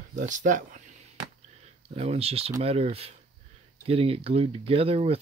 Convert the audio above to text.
That's that one. That one's just a matter of getting it glued together with